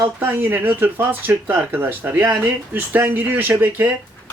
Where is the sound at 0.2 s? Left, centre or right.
Right.